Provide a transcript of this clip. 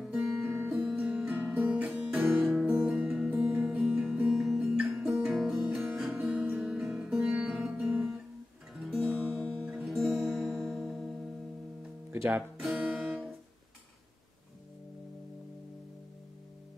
Good job.